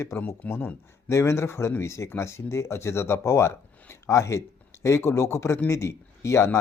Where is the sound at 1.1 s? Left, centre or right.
Left.